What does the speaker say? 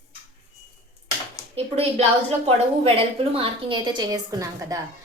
ఇప్పుడు ఈ బ్లౌజ్లో పొడవు వెడల్పులు మార్కింగ్ అయితే చేసేసుకున్నాం కదా.